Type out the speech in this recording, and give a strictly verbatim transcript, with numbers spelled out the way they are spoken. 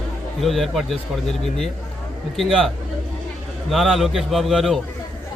ఈరోజు ఏర్పాటు చేసుకోవడం జరిగింది. ముఖ్యంగా నారా లోకేష్ బాబు గారు.